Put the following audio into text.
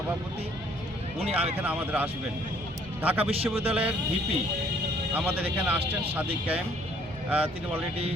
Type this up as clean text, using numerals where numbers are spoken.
সভাপতি, উনি এখানে আমাদের আসবেন। ঢাকা বিশ্ববিদ্যালয়ের ভিপি আমাদের এখানে আসছেন সাদিক কায়েম, তিনি অলরেডি।